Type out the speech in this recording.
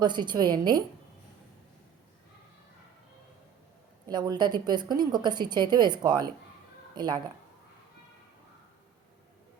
Stitch వేయండి. ఇలా ఉల్టా తిప్పేసుకుని ఇంకొక స్టిచ్ అయితే వేసుకోవాలి ఇలాగా.